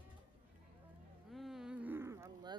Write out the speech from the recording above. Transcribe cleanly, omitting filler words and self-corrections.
I love